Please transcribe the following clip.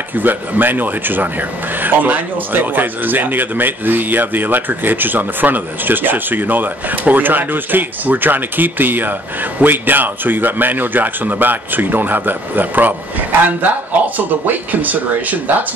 You've got manual hitches on here. Oh, manual stabilizers. Okay, then you got you have the electric hitches on the front of this, just so you know that. What we're trying to do is we're trying to keep the weight down, so you've got manual jacks on the back, so you don't have that problem. And that also, the weight consideration, that's